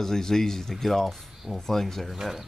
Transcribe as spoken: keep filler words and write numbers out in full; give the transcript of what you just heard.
These easy to get off little things there. That.